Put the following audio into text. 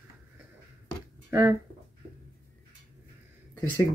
А. Ты всегда.